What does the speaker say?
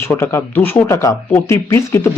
টাকা, 200 টাকা প্রতি পিস কিন্তু।